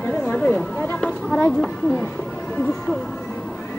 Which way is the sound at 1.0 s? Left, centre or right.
Centre.